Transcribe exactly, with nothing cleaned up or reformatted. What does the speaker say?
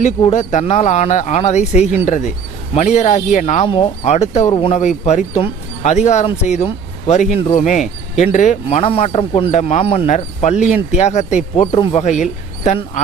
கூட தன்னால் ஆன ஆனதை செய்கின்றது. மனிதராகிய நாமோ அடுத்தவர் உணவை பறித்தும் அதிகாரம் செய்தும் வருகின்றோமே என்று மனமாற்றம் கொண்ட மாமன்னர் பல்லியின் தியாகத்தை போற்றும் வகையில் தன்.